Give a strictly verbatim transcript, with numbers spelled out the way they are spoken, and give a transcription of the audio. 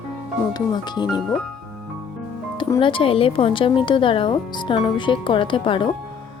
মধু মাখিয়ে নেব। তোমরা চাইলে পঞ্চামৃত দ্বারাও স্নানাভিষেক করাতে পারো।